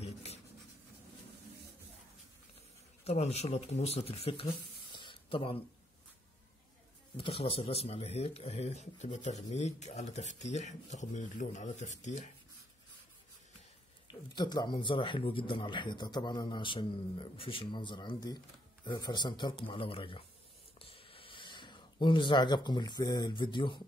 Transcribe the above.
هيك. طبعا ان شاء الله تكون وصلت الفكرة. طبعا بتخلص الرسم على هيك اهي، تبقى تغميق على تفتيح، تاخد من اللون على تفتيح، بتطلع منظرها حلو جدا على الحيطة. طبعا أنا عشان مفيش المنظر عندي فرسمتها لكم على ورقة. وإذا عجبكم الفيديو.